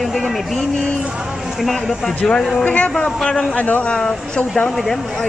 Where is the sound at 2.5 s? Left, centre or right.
Left.